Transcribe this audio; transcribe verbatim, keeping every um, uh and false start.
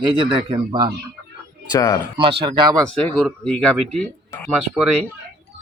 এই যে দেখেন বান। চার। মাসের গাব আছে গরু- এই গাবিটি মাস পরেই।